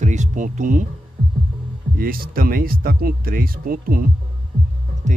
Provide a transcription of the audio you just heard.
3.1 e esse também está com 3.1. Tem